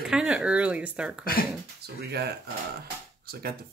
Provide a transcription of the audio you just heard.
Kind of early to start crying. So we got, so I got the